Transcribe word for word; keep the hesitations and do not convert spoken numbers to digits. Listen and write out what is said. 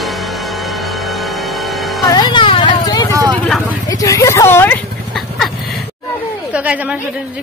তো গাইজ, আমরা সোজাসুজি।